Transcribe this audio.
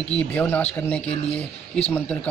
की भय नाश करने के लिए इस मंत्र का।